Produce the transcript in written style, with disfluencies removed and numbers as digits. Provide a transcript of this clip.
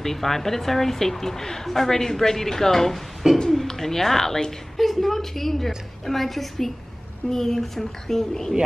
Be fine, but it's already safety, already ready to go. And yeah, like, there's no changer. It might just be needing some cleaning.